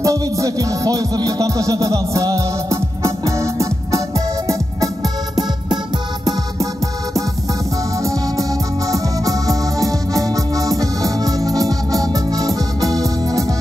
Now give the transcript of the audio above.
Ouvi dizer que no Foios havia tanta gente a dançar.